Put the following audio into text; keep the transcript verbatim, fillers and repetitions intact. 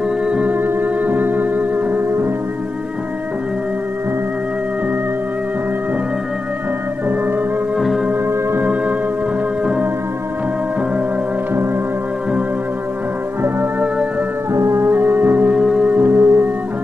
(no speech)